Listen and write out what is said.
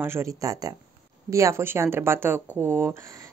Majoritatea. Bia a fost și ea întrebată cu